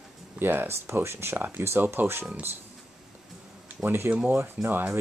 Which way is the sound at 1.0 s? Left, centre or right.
Right.